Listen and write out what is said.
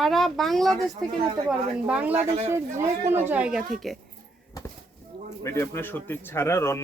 সারা বাংলাদেশ থেকে নিতে পারবেন, বাংলাদেশের যে কোনো জায়গা থেকে। এটি আপনার সুতি ছাড়া।